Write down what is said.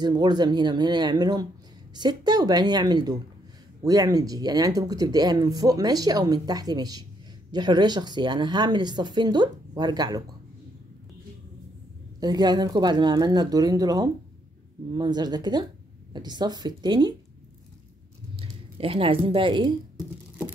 غرزه من هنا من هنا، يعملهم 6 وبعدين يعمل دول ويعمل دي. يعني انت ممكن تبدأيها من فوق ماشي أو من تحت ماشي، دي حرية شخصية. أنا هعمل الصفين دول وهرجع لكم. رجعنا لكم بعد ما عملنا الدورين دول اهم، المنظر ده كده. ادي الصف التاني. إحنا عايزين بقى إيه؟